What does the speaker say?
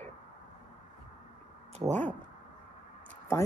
Wow.